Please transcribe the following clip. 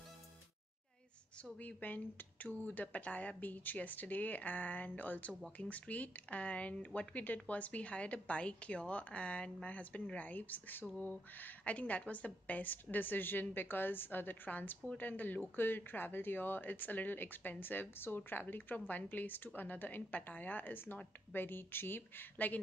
So we went to the Pattaya beach yesterday and also walking street, and what we did was we hired a bike here and my husband drives. So I think that was the best decision because the transport and the local travel here, it's a little expensive. So traveling from one place to another in Pattaya is not very cheap. Like in